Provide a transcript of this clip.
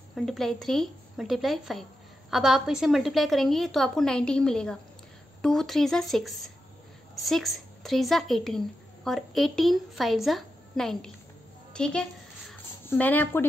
multiply 3 multiply 5। अब आप इसे मल्टीप्लाई करेंगे तो आपको 90 ही मिलेगा। 2 3 ज़ा 6, 6 3 ज़ा 18 और 18 5 ज़ा 90। ठीक है, मैंने आपको।